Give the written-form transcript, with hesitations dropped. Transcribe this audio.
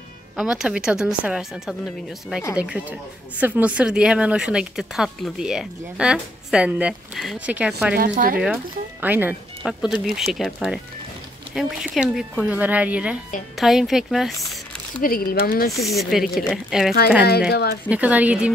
Ama tabii tadını seversen, tadını bilmiyorsun. Belki de kötü. Sırf mısır diye hemen hoşuna gitti, tatlı diye. Ha? Sen de. Şekerparemiz duruyor. Aynen. Bak bu da büyük şekerpare. Hem küçük hem büyük koyuyorlar her yere. Tahin pekmez. Süper ikili. Ben bunları çok yiyordum. Süper ikili. Evet, ben de. Hala evde var. Ne kadar yediğim.